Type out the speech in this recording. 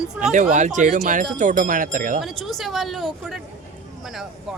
అంటే వాళ్ళు చేయడం మానేస్తే చూడడం మానేస్తారు కదా. మనం చూసే వాళ్ళు కూడా మన.